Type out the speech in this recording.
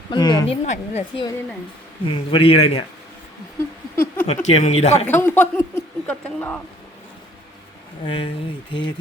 มันเหลือนิดหน่อยมันเหลือที่ไว้ที่ไหน อืมพอดีเลยเนี่ย กดเกมตรงนี้ได้ กดข้างบน กดข้างนอก เอ้ยเท่